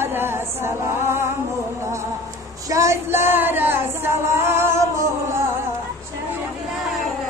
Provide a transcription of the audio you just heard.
Salam ola, şəhidlərə salam ola. Şəhidlərə.